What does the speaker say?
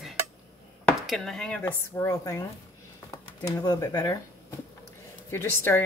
Getting the hang of this swirl thing. Doing a little bit better. If you're just starting